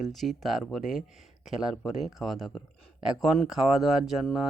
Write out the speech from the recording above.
খেলছি, তারপরে খেলার পরে খাওয়া দাওয়া করব। এখন খাওয়া দাওয়ার জন্য।